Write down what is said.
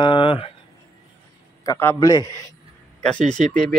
Kakable, ka-CCTV.